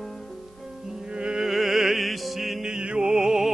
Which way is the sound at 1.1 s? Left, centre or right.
Right.